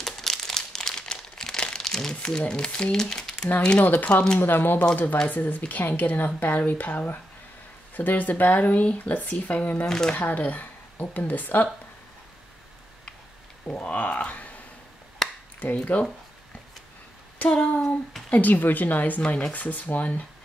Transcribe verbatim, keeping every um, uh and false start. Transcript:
Let me see, let me see. Now, you know the problem with our mobile devices is we can't get enough battery power. So there's the battery. Let's see if I remember how to open this up. Wow. There you go. Ta-da! I de-virginized my Nexus one.